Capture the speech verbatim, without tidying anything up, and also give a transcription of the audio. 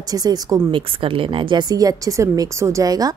अच्छे से इसको मिक्स कर लेना है। जैसे ये अच्छे से मिक्स हो जाएगा।